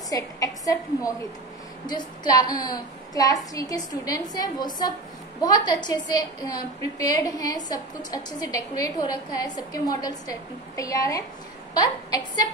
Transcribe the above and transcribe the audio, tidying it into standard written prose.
Set except Mohit. जो class 3 के students हैं वो सब बहुत अच्छे से प्रिपेयर्ड हैं, सब कुछ अच्छे से डेकोरेट हो रखा है, सबके मॉडल्स तैयार हैं, पर एक्सेप्ट।